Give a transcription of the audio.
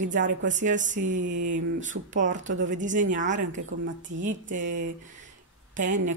Utilizzare qualsiasi supporto dove disegnare, anche con matite, penne.